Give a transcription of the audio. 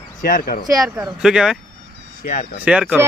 Share કરો. Share કરો. શું કહેવાય? શેર કરો. શેર કરો.